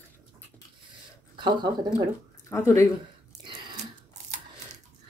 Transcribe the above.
खाओ खाओ, खत्म करो। खा तो रही हूँ।